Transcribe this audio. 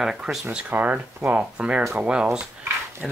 Got a Christmas card, well, from Erica Wells. And